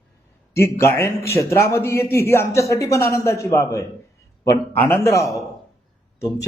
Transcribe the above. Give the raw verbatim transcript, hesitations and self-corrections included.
ती गायन क्षेत्रामध्ये येते, ही आमच्यासाठी पण आनंदाची बाब आहे. पण आनंदराव तुमच्या.